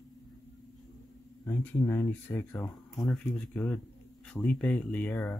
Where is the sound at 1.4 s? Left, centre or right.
Centre.